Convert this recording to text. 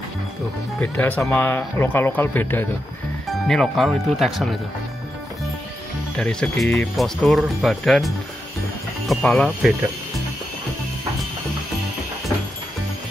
Tuh, beda sama lokal-lokal beda itu. Ini lokal, itu Texel itu. Dari segi postur, badan, kepala beda.